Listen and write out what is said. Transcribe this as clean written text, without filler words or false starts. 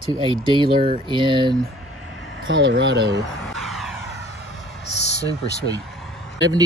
To a dealer in Colorado. Super sweet.